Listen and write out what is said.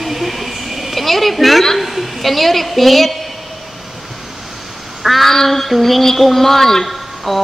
Can you repeat? Can you repeat? I'm doing Kumon.